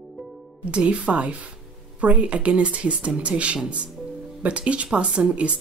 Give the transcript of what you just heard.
Day 5. Pray against his temptations. But each person is